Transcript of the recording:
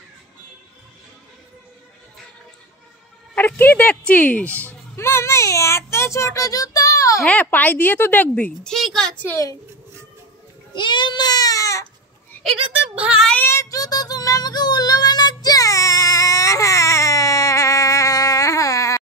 আরে কি দেখছিস? মামা এত ছোট জুতো। হ্যাঁ, পায়ে দিয়ে তো দেখবি। ঠিক আছে। এ মা, এটা তো ভাইয়ের জুতো, তুমি আমাকে উল্লু বানাচ্ছ।